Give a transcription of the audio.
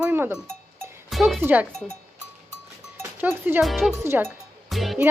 Koymadım. Çok sıcaksın. Çok sıcak, çok sıcak.